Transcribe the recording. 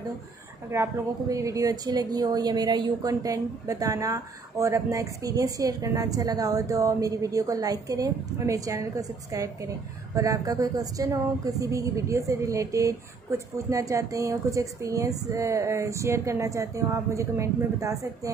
दूँ, अगर आप लोगों को मेरी वीडियो अच्छी लगी हो या मेरा you content बताना और अपना एक्सपीरियंस शेयर करना अच्छा लगा हो तो मेरी वीडियो को लाइक करें और मेरे चैनल को सब्सक्राइब करें। और आपका कोई क्वेश्चन हो, किसी भी वीडियो से रिलेटेड कुछ पूछना चाहते हैं और कुछ एक्सपीरियंस शेयर करना चाहते हो, आप मुझे कमेंट में बता सकते हैं।